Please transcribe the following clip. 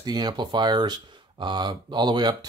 amplifiers, all the way up